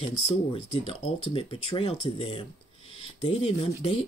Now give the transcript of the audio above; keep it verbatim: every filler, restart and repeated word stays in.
Ten Swords did the ultimate betrayal to them. They didn't, they,